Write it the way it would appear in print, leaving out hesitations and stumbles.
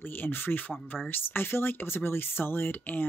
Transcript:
In freeform verse. I feel like it was a really solid and